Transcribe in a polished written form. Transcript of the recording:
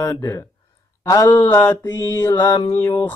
Allati lam.